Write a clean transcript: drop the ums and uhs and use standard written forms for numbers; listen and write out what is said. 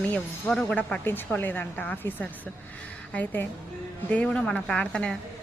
ఎవ్వరూ కూడా పట్టించుకోలేదంట ఆఫీసర్స్. అయితే దేవుడు మన ప్రార్థన.